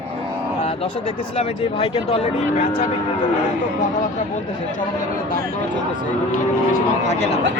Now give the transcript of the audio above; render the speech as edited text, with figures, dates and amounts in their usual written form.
দর্শক দেখতেছিলাম এই যে ভাই কিন্তু অলরেডি বেচা বিক্রির জন্য কিন্তু কথাবার্তা বলতেছে, চরম লেভেলের দাম দর চলতেছে, বেশিক্ষণ থাকে না।